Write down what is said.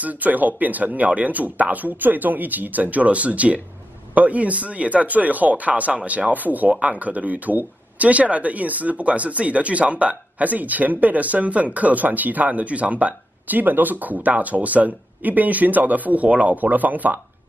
最后变成鸟连主，打出最终一击，拯救了世界。而硬司也在最后踏上了想要复活暗可的旅途。接下来的硬司，不管是自己的剧场版，还是以前辈的身份客串其他人的剧场版，基本都是苦大仇深，一边寻找着复活老婆的方法，